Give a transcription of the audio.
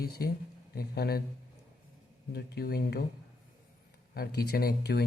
এখানে দুটি উইন্ডো আর কিচেনে একটি।